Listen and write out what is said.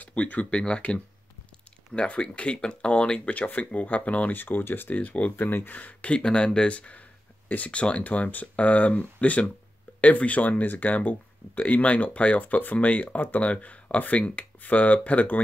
Which we've been lacking. Now, if we can keep an Arnie, which I think will happen, Arnie scored yesterday as well, didn't he? Keep Hernandez. It's exciting times. Listen, every signing is a gamble. He may not pay off, but for me, I don't know. I think for Pellegrini,